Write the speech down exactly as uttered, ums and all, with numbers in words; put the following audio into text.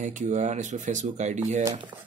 है Q R, इस पर फेसबुक I D है।